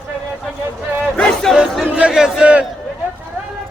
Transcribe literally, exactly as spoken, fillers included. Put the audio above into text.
বিশ্ব মুসলিম জেগেছে।